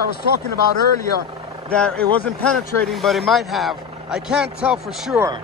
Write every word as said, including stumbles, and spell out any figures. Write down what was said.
I was talking about earlier that it wasn't penetrating, but it might have. I can't tell for sure.